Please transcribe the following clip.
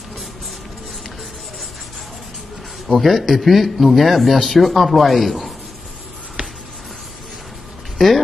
Ok, epi nou gen, byen si, anplwaye yo. E.